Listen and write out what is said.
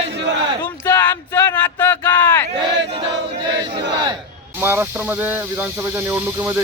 तुमचं आमचं नातं काय? महाराष्ट्रामध्ये विधानसभेच्या निवडणुकीमध्ये.